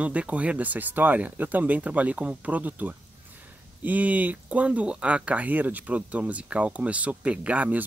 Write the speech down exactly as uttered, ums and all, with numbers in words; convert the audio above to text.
No decorrer dessa história, eu também trabalhei como produtor. E quando a carreira de produtor musical começou a pegar mesmo